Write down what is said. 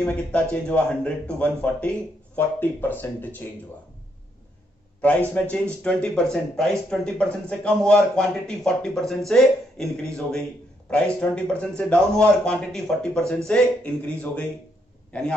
में कितना चेंज हुआ? 100 टू 140, 40% चेंज हुआ। प्राइस में चेंज 20%, प्राइस 20% से कम हुआ और क्वांटिटी 40% से इंक्रीज हो गई। प्राइस 20% से डाउन हुआ और क्वांटिटी 40% से इंक्रीज हो गई। यानी।